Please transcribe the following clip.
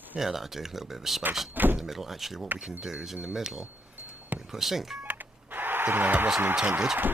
Yeah, that'll do. A little bit of a space in the middle. Actually, what we can do is in the middle, we can put a sink. Even though that wasn't intended.